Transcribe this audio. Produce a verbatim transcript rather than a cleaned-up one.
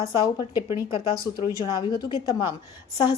પાસાઓ પર ટિપ્પણી કરતા સૂત્રોએ જણાવ્યું હતું કે તમામ સાહસિક.